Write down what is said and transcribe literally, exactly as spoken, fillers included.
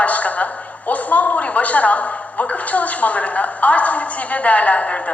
Başkanı Osman Nuri Başaran vakıf çalışmalarını Artvin T V'ye değerlendirdi.